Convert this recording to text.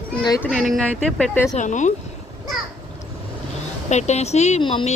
ఇంకైతే నేను ఇంకైతే పెట్టేశాను. పెట్టేసి మమ్మీ.